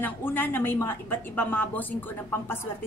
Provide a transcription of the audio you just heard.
Ng una na may mga iba't ibang mga bossing ko ng pampaswerte.